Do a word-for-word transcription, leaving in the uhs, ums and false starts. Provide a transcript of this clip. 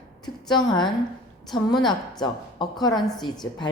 특정한 천문학적 occurrences.